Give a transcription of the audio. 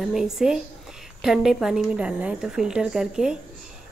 हमें इसे ठंडे पानी में डालना है, तो फ़िल्टर करके।